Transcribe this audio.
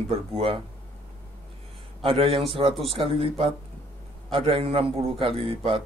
Berbuah. Ada yang 100 kali lipat, ada yang 60 kali lipat,